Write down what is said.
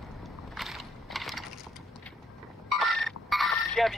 J'ai un